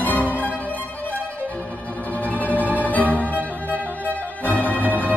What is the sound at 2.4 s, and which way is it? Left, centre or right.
Music, right.